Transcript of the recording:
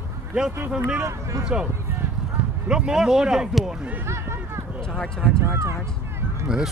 Jelle terug naar het midden. Goed zo. Rob, mooi. Mooi dek door nu. Te hard, te hard, te hard, te hard. Nee.